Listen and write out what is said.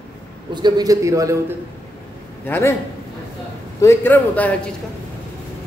उसके पीछे तीर वाले होते थे, ध्यान है? तो एक क्रम होता है हर चीज़ का।